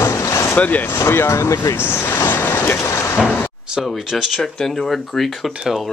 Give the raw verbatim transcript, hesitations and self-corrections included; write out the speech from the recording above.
But yeah, we are in the Greece. Yeah. So we just checked into our Greek hotel.